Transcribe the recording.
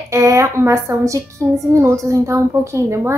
É uma ação de 15 minutos, então um pouquinho demorada.